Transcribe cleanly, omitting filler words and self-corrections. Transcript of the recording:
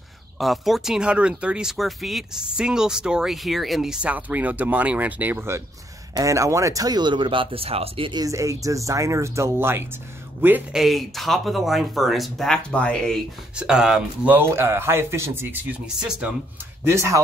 1,430 square feet, single story here in the South Reno Damonte Ranch neighborhood. And I want to tell you a little bit about this house. It is a designer's delight with a top of the line furnace backed by a high efficiency, system. This house